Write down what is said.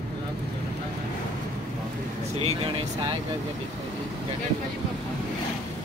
श्री गणेशाय करके लिखा है जी, गणेश।